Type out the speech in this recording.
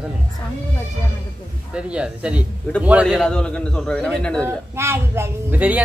சங்கு கட்சி எனக்கு தெரியும். தெரியாது. சரி, இடுப்பு வலி அதுகளுக்குன்னு சொல்றேன், என்னன்னு தெரியும்? நாடி வலி. தெரியாது.